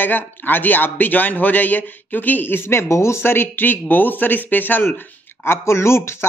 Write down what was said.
आज ही आप भी ज्वाइन हो जाइए, क्योंकि इसमें बहुत सारी ट्रिक, बहुत सारी स्पेशल आपको लूट।